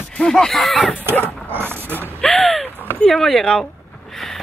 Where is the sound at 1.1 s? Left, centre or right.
Left.